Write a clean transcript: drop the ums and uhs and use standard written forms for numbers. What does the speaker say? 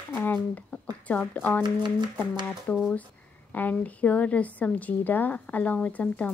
And chopped onion, tomatoes, and here is some jeera along with some